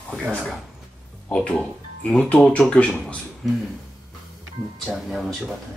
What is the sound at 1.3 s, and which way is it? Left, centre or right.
A man's voice, centre.